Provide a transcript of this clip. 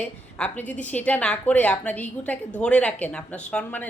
আপনি যদি সেটা না করে আপনার ইগোটাকে ধরে রাখেন, আপনার সম্মানের।